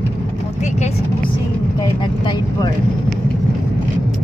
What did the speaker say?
Puti kay si Pusing kay nag-diaper.